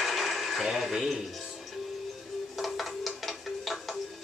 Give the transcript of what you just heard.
There it is.